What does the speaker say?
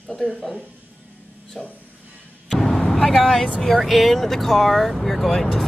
But they were fun. So. Hi guys, we are in the car. We are going to